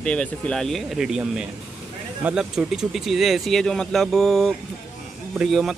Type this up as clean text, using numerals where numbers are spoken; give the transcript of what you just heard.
वैसे फ़िलहाल ये रेडियम में है। मतलब छोटी छोटी चीज़ें ऐसी है जो मतलब।